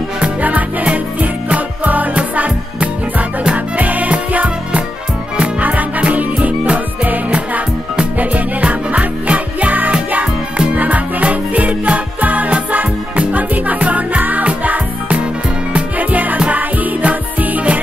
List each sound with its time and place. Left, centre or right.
0.2 s music: right
8.6 s music: right